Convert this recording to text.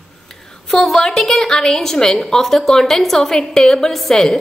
For vertical arrangement of the contents of a table cell,